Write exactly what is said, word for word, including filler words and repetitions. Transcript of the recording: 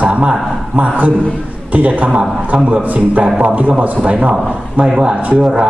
สามารถมากขึ้น ที่จะขมับเขมือบสิ่งแปลกปลอมที่เข้ามาสู่ภายนอก ไม่ว่าเชื้อรา